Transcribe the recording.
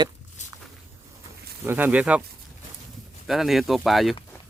เบิ่งขั้นเบ็ดครับ แต่ท่านเห็นตัวปลาอยู่